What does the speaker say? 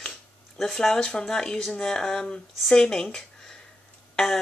The flowers from that using the same ink.